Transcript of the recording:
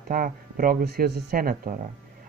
Proglasio za senatora.